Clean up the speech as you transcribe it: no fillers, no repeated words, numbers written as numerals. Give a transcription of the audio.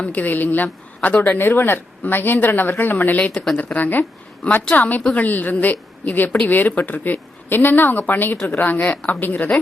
காமிக்குது இல்லைங்களா? அதோட நிறுவனர் மகேந்திரன் அவர்கள் நம்ம நிலையத்துக்கு வந்திருக்கிறாங்க. மற்ற அமைப்புகளிலிருந்து இது எப்படி வேறுபட்டிருக்கு, என்னென்ன அவங்க பண்ணிக்கிட்டு இருக்கிறாங்க அப்படிங்கறத.